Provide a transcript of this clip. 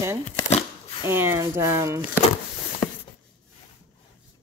And